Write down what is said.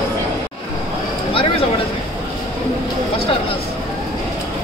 हमारे भी ज़बरदस्त है, फर्स्ट अरनास।